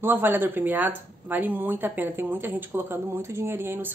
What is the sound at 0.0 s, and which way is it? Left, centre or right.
A woman's voice, right.